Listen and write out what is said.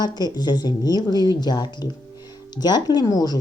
За зимівлею дятлів. Дятли можуть.